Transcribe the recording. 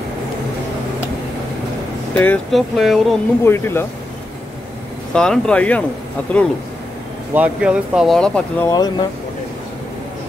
ടേസ്റ്റോ ഫ്ലേവറോ ഒന്നും പോയിട്ടില്ല. സാധനം ഡ്രൈ ആണ്, അത്രേ ഉള്ളൂ. ബാക്കി അത് സവാള, പച്ച സവാള തന്നെ.